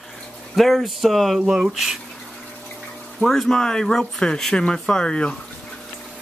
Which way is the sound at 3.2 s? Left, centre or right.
Centre.